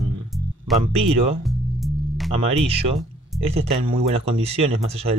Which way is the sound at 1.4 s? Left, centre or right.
Centre.